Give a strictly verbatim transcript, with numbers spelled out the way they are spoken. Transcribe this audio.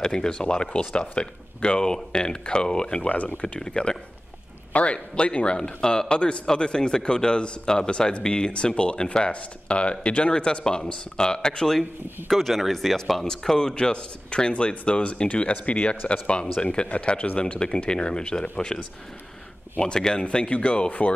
I think there's a lot of cool stuff that Go and Ko and WASM could do together. All right, lightning round. Uh, others, other things that Ko does uh, besides be simple and fast. Uh, it generates S B O Ms. Uh, actually, Go generates the S B O Ms. Ko just translates those into S P D X S B O Ms and attaches them to the container image that it pushes. Once again, thank you, Go, for